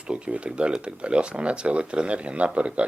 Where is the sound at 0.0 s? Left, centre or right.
Right.